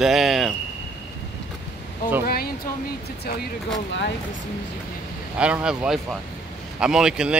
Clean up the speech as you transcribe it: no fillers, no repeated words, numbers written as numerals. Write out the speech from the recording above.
Damn. Oh, Ryan told me to tell you to go live as soon as you get here. I don't have Wi-Fi. I'm only connected.